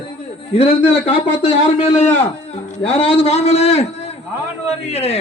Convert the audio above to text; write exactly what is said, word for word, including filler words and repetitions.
இதுல இருந்து என்னை காப்பாத்த யாருமே இல்லையா? யாராவது வாங்களே. நான் வருகிறேன்.